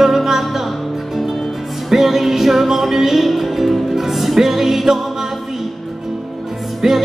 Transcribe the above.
Le matin, Sibérie, je m'ennuie, Sibérie dans ma vie, Sibérie.